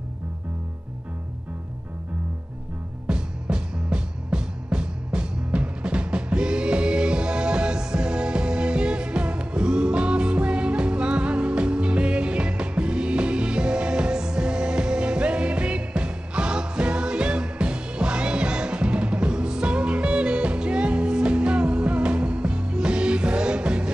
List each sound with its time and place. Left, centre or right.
3.1 s music: centre